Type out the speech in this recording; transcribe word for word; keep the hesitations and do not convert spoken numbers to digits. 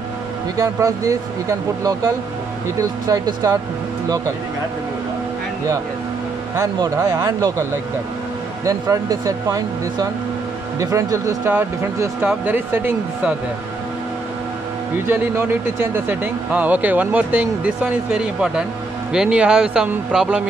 You can press this, you can put local, it will try to start local. Meaning hand mode, huh? Yeah. Hand mode, yes. Hand mode, hand local like that. Then front is set point, this one. Differential to start, differential to stop. There is settings are there. Usually no need to change the setting. Ah, okay, one more thing, this one is very important. When you have some problem.